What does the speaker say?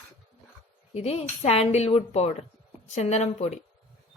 ఇది శాండిల్వుడ్ పౌడర్, చందనం పొడి.